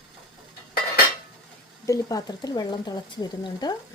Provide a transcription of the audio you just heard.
ഇഡ്ഡലി പാത്രത്തിൽ വെള്ളം തിളച്ച് വരുന്നുണ്ട്.